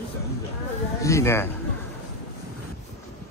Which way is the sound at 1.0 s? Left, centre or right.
Centre.